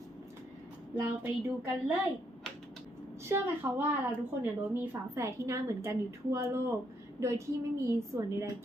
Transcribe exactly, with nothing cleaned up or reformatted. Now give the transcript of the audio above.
เราไปดูกันเลย เชื่อไหมคะว่าเราทุกคนเนี่ยล้วนมีฝาแฝดที่หน้าเหมือนกันอยู่ทั่วโลก โดยที่ไม่มีส่วนใดๆ